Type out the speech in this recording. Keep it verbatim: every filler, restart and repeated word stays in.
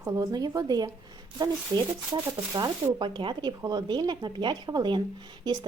Холодної води. Замісити все та поставити у пакетик і в холодильник на п'ять хвилин.